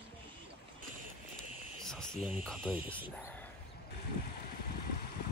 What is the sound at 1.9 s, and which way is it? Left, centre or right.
Cricket, centre.